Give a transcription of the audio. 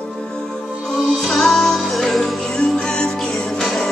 Oh, Father, you have given.